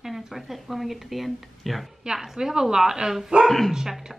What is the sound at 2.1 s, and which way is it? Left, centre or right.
A woman's voice, centre.